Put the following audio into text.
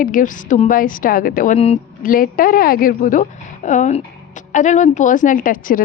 Gifts ತುಂಬ ಇಷ್ಟ ಆಗುತ್ತೆ. ಒಂದು ಲೆಟರೇ ಆಗಿರ್ಬೋದು, ಅದರಲ್ಲಿ ಒಂದು ಪರ್ಸ್ನಲ್ ಟಚ್ ಇರುತ್ತೆ.